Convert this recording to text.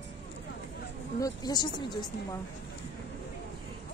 Ну, я сейчас видео снимаю.